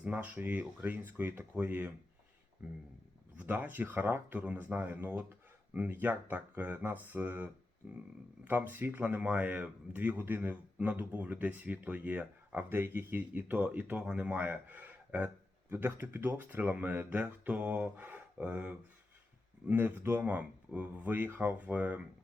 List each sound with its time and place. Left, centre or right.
0.0 s a sound: centre
0.3 s speech: right
7.8 s speech: centre
8.4 s speech: right